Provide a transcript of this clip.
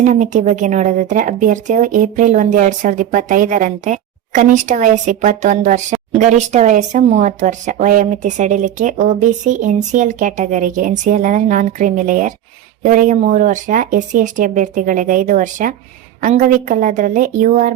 ಮಿತಿ ಬಗ್ಗೆ ನೋಡೋದಾದ್ರೆ, ಅಭ್ಯರ್ಥಿಯು ಏಪ್ರಿಲ್ 1, 2025ರಂತೆ ಕನಿಷ್ಠ ವಯಸ್ಸು 21 ವರ್ಷ, ಗರಿಷ್ಠ ವಯಸ್ಸು 30 ವರ್ಷ. ವಯೋಮಿತಿ ಸಡಿಲಿಕೆ OBC NCL ಕ್ಯಾಟಗರಿಗೆ, NCL ಅಂದರೆ ನಾನ್ ಕ್ರೀಮಿ ಲೇಯರ್, ಇವರಿಗೆ 3 ವರ್ಷ, SC ST ಅಭ್ಯರ್ಥಿಗಳಿಗೆ 5 ವರ್ಷ, ಅಂಗವಿಕಲರಲ್ಲಿ UR.